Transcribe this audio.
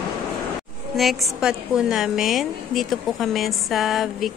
Next spot po namin, dito po kami sa